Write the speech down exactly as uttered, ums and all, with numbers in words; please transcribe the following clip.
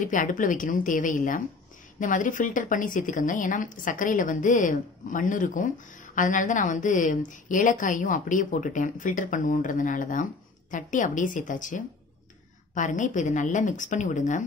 திருப்பி அடுப்பில் வைக்கணும்னு தேவையில்லை. இந்த மாதிரி ஃபில்டர் பண்ணி சேர்த்துக்கோங்க. ஏன்னா சர்க்கரையில் வந்து மண் இருக்கும். அதனால தான் நான் வந்து ஏலக்காயும் அப்படியே போட்டுட்டேன். ஃபில்டர் பண்ணுவோன்றதுனால தான் தட்டி அப்படியே சேர்த்தாச்சு. பாருங்கள், இப்போ இதை நல்லா மிக்ஸ் பண்ணி விடுங்க.